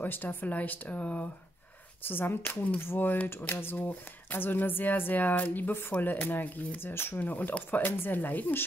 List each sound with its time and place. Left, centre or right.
0.0 s speech: left